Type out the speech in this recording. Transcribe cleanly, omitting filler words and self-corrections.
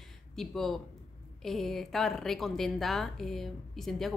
Tipo, estaba re contenta y sentía como